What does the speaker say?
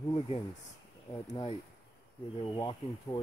Hooligans at night, where they were walking toward.